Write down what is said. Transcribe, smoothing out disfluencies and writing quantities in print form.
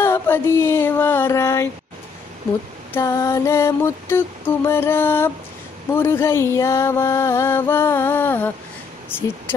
பதியே வாராய். முத்தான முத்துக்குமரா முருகையா வா வா.